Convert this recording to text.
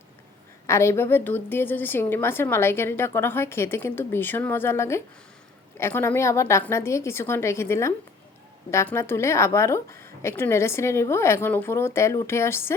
আর এইভাবে দুধ দিয়ে যদি চিংড়ি মাছের মালাইকারিটা করা হয়, খেতে কিন্তু ভীষণ মজা লাগে। এখন আমি আবার ঢাকনা দিয়ে কিছুক্ষণ রেখে দিলাম। ঢাকনা তুলে আবারও একটু নেড়ে চেড়ে নিব। এখন উপরেও তেল উঠে আসছে।